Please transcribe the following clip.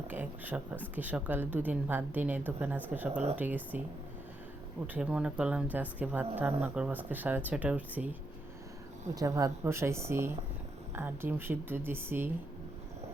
আজকে সকালে দুদিন ভাত দিই নাই দোকানে, আজকে সকালে উঠে গেছি। উঠে মনে করলাম যে আজকে ভাত রান্না করবো। আজকে 6:30 উঠছি, উঠে ভাত বসাইছি আর ডিম সিদ্ধ দিছি।